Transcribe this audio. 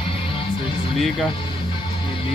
Você desliga e liga.